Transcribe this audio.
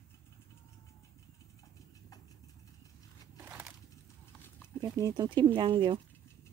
แบบนี้ต้องทิ่มอย่างเดียว